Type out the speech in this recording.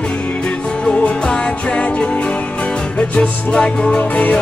Be destroyed by tragedy, just like Romeo.